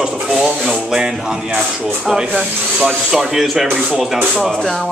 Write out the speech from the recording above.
Starts to fall and it'll land on the actual clay. Okay. So I just start here, this way everything falls down to the bottom. Down.